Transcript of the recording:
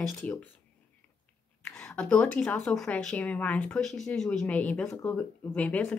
Tips. Authorities also tracked Sharon Ryan's purchases, which made investigators.